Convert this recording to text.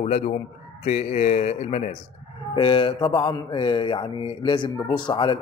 أولادهم في المنازل. طبعا يعني لازم نبص على.